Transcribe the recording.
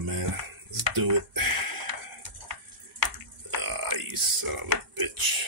Man, let's do it. Ah, you son of a bitch.